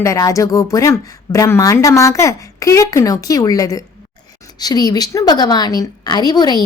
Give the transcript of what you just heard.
ராஜகோபுரம் பிரம்மாண்டமாக கிழக்கு நோக்கி உள்ளது. ஸ்ரீ விஷ்ணு பகவானின் அறிவுரையின்.